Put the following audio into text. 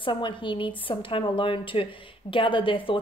Someone here needs some time alone to gather their thoughts.